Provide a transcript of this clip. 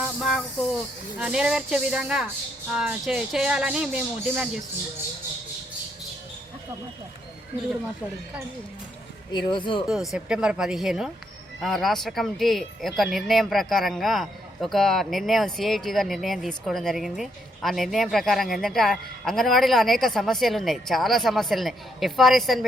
మాకు నెరవేర్చే విధంగా చేయాలని మేము డిమాండ్ చేస్తున్నాం. మీరు కూడా మాట్లాడండి. ఈరోజు సెప్టెంబర్ 15 రాష్ట్ర కమిటీ యొక్క నిర్ణయం ప్రకారంగా ఒక నిర్ణయం సిఐటియుగా నిర్ణయం తీసుకోవడం జరిగింది. ఆ నిర్ణయం ప్రకారంగా ఏంటంటే అంగన్వాడీలో అనేక సమస్యలు ఉన్నాయి, చాలా సమస్యలు ఉన్నాయి. ఎఫ్ఆర్ఎస్ అని.